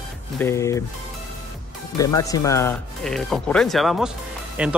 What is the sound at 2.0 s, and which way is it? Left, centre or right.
Speech, centre.